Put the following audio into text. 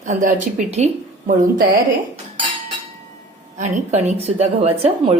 तांदळाची पिठी मळून तयार आहे आणि कणिक सुद्धा गव्हाचं मळून.